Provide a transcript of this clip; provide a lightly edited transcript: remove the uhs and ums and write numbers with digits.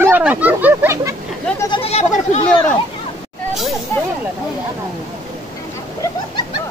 पकड़, खुजली हो रहा है।